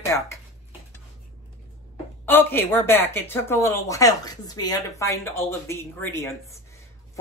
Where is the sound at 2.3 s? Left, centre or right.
Centre.